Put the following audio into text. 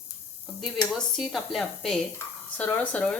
अगदी व्यवस्थित आपले आप्पे सरळ सरळ.